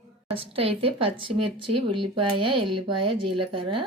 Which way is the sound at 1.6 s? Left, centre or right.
Right.